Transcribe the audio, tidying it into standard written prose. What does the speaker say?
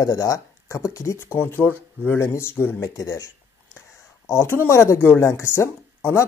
Da kapı kilit kontrol rölemiz görülmektedir. 6 numarada görülen kısım ana